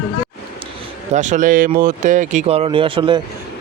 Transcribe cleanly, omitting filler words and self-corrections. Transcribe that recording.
তো আসলে এই মুহূর্তে কি করণীয়, আসলে?